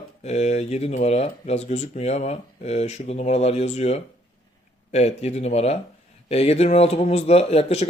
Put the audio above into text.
7 numara. Biraz gözükmüyor ama şurada numaralar yazıyor. Evet, 7 numara. 7 numaralı topumuz da yaklaşık